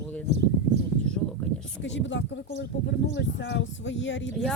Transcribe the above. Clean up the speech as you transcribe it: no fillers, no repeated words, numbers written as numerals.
Були, ну, тяжело, звісно. Скажіть, будь ласка, ви коли повернулися у своє рідне Я